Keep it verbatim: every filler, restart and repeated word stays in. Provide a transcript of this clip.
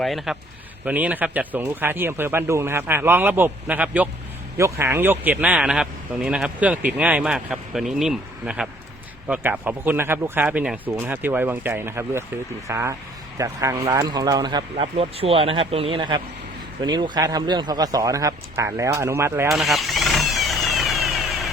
ไว้นะครับ ตัวนี้นะครับจัดส่งลูกค้าที่อำเภอบ้านดุงนะครับอ่ะลองระบบนะครับ ยกยกหางยกเกตหน้านะครับ ตรงนี้นะครับ เครื่องติดง่ายมากครับ ตัวนี้นิ่มนะครับ ก็กราบขอบพระคุณนะครับ ลูกค้าเป็นอย่างสูงนะครับ ที่ไว้วางใจนะครับ เลือกซื้อสินค้าจากทางร้านของเรานะครับ รับรถชัวร์นะครับ ตรงนี้นะครับ ตัวนี้ลูกค้าทำเรื่องธกสนะครับ ผ่านแล้วอนุมัติแล้วนะครับ